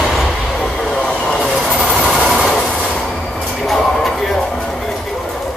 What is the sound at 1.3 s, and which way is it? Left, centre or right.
Train, centre.